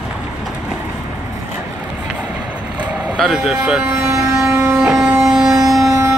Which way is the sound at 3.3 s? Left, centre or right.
Centre.